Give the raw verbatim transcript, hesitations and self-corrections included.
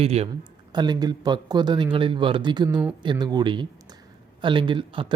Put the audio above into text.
ധൈര്യം അല്ലെങ്കിൽ പക്വത നിങ്ങളിൽ വർദ്ധിക്കുന്നു എന്നുകൂടി, അല്ലെങ്കിൽ.